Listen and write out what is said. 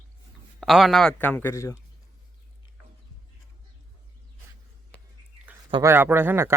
આવા નવા જ કામ કરજો. તો ભાઈ આપણે છે ને.